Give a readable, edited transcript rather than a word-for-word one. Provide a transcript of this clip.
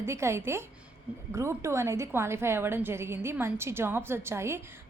అయితే గ్రూప్ 2 అనేది క్వాలిఫై అవ్వడం జరిగింది. మంచి జాబ్స్ వచ్చాయి.